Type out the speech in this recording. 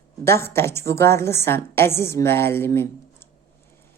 Dağ tək vüqarlısan, əziz müəllimim.